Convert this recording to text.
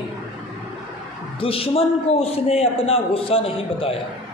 दुश्मन को उसने अपना गुस्सा नहीं बताया।